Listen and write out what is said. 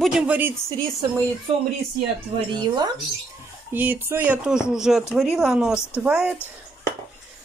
Будем варить с рисом и яйцом. Рис я отварила. Яйцо я тоже уже отварила, оно остывает.